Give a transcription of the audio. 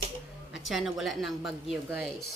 At sana wala nang bagyo, guys.